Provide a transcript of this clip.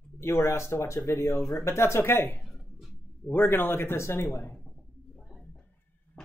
You were asked to watch a video over it, but that's okay. We're going to look at this anyway.